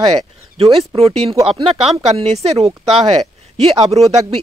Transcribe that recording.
है जो इस प्रोटीन को अपना काम करने से रोकता है। ये अवरोधक भी।